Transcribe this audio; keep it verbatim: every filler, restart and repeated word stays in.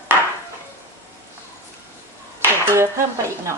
ใส่เกลือเพิ่มไปอีกหน่อย